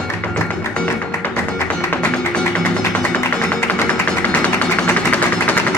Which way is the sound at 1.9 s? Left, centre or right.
Centre.